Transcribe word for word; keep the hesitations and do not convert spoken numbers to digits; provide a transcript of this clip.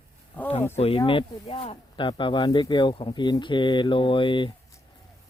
โอ้ ทั้งปุ๋ยเม็ด สุดยอด ตาปลาวานบิ๊กเวลของ พี เอ็น เค โรย